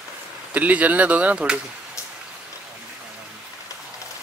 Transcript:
तिल्ली जलने दोगे ना थोड़ी सी।